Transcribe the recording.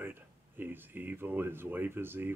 He's evil. His wife is evil.